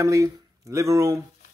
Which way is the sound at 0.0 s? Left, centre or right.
Right.